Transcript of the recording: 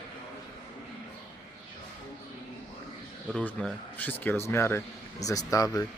Różne, wszystkie rozmiary, zestawy.